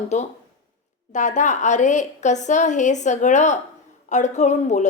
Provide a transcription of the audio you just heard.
म्हणतो, दादा, अरे कसं हे सगळं अडखळून बोलत.